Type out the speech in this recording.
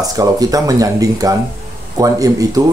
Kalau kita menyandingkan Kuan Im itu